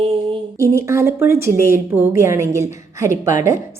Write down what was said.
ഇനി ആലപ്പുഴ ജില്ലയിൽ പോവുകയാണെങ്കിൽ ഹരിപ്പാട്.